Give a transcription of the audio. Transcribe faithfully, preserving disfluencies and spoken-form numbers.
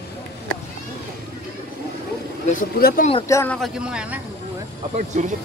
Ya seberapa ngerti anak lagi mengeneh gue. Apa jurus?